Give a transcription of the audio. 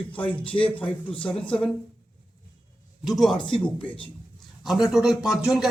5J 5277, দুটো RC বুক পেয়েছি। আমরা টোটাল পাঁচজনকে।